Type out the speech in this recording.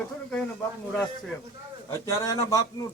થોડું કઈ એના બાપનું રાજ છે. અત્યારે એના બાપનું.